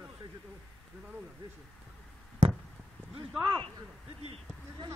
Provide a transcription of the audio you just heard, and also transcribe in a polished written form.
Przejdzie to lewa noga, wiesz.